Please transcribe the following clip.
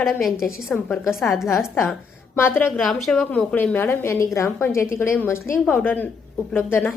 Madam यांच्याशी संपर्क साधला असता मात्र ग्रामसेवक मोकळे मॅडम यांनी ग्रामपंचायतीकडे मसलिंग पावडर उपलब्ध नाही.